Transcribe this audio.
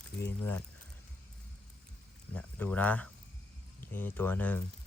พี่เพื่อน เนี่ยดูนะ นี่ตัวหนึ่ง